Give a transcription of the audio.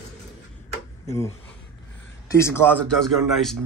And decent closet does go nice and